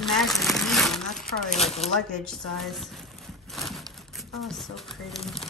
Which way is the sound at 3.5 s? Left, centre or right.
Centre.